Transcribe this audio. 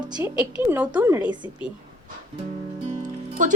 করছি একটি নতুন রেসিপি।